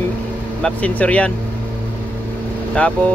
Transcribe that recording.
Map sensor yan. Tapos